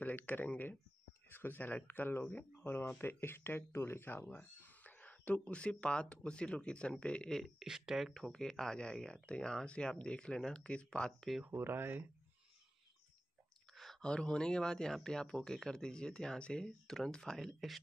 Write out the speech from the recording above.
Click करेंगे, इसको select कर लोगे और वहाँ पे एक्सट्रैक्ट टू लिखा हुआ है, तो उसी पाथ उसी लोकेशन पे ये एक्सट्रैक्ट होके आ जाएगा। तो यहाँ से आप देख लेना किस पाथ पे हो रहा है, और होने के बाद यहाँ पे आप ओके कर दीजिए। तो यहाँ से तुरंत फाइल।